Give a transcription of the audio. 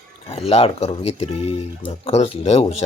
काय लाड करून घेते रे, खरंच लय हुशार.